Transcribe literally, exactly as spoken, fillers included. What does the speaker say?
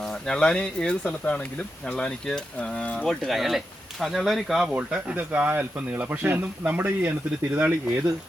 ഞള്ളാനി ഏത് സ്ഥലത്താണെങ്കിലും ഞള്ളാനിക്ക് ആ, വോൾട്ട് കായ അല്ലേ? ആ, ഞള്ളാനി കാ വോൾട്ട്, ഇത് കാ അല്പം നീളം. പക്ഷേ എന്നും നമ്മുടെ ഈ ഇനത്തിൽ തിരുതാളി ഏത്